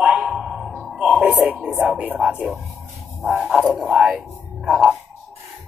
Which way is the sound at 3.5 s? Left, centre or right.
Centre.